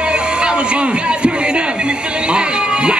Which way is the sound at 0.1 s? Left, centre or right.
Centre.